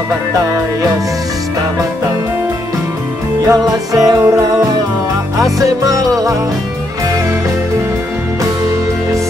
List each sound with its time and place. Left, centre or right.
3.4 s music: right